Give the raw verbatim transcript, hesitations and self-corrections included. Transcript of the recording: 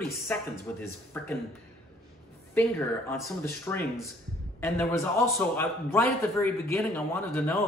Seconds with his frickin' finger on some of the strings. And there was also, uh, right at the very beginning, I wanted to know.